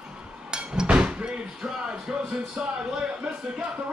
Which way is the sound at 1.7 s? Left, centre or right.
Right.